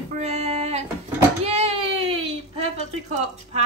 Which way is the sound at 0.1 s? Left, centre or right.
Right.